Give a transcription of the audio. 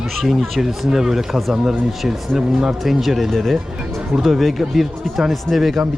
Bu şeyin içerisinde, böyle kazanların içerisinde bunlar tencereleri. Burada bir tanesinde vegan, bir